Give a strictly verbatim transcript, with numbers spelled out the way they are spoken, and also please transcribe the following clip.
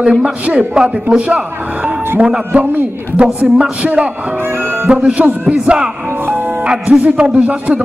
Les marchés, pas des clochards. Mais on a dormi dans ces marchés-là, dans des choses bizarres. À dix-huit ans déjà, j'étais dans